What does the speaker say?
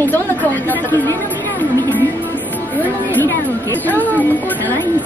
どんな顔になったかな。上のミラーを見てね。ミラーをあー、ここ。